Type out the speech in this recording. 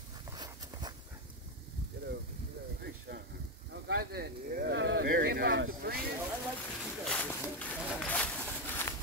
Get over. Get over. Nice shot. Oh, guys, Yeah, very nice. I like to see that.